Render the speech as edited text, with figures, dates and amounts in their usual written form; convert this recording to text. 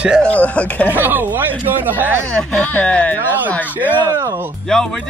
Chill, okay. Yo, what is going on? Hey, that's my girl. Yo, chill. Yo, we're